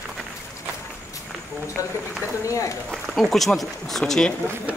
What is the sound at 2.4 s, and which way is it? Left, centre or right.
Speech, left.